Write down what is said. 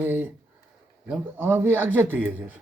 Ona mówi, a gdzie ty jedziesz?